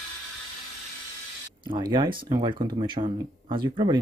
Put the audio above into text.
Hi guys, and welcome to my channel. As you probably